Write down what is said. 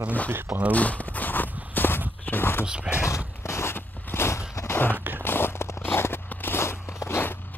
Těch panelů, k čemu to spěje. Tak.